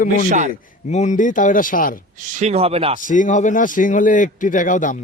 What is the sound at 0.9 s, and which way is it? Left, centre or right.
Speech, left.